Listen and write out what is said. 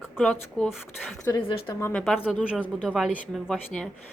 Klocków, których zresztą mamy bardzo dużo, zbudowaliśmy właśnie.